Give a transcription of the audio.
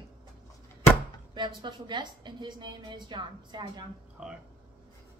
We have a special guest, and his name is John. Say hi, John. Hi.